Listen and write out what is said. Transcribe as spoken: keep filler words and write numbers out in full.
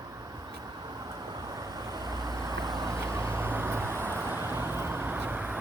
(no speech)